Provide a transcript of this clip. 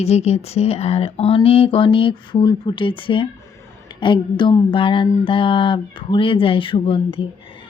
গেছে আর অনেক অনেক ফুল ফুটেছে, একদম বারান্দা ভরে যায় সুগন্ধি।